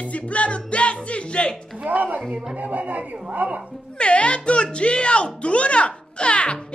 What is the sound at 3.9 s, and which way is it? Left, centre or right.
Speech, left.